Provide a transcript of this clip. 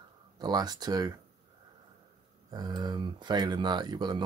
The last two. Failing that, you've got the